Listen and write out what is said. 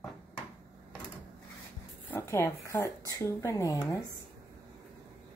Okay, I've cut 2 bananas.